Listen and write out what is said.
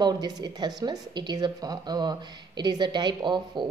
About this isthmus, it is a type of